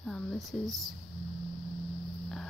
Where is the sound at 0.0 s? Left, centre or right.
Centre.